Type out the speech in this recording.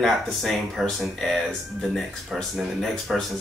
Not the same person as the next person, and the next person's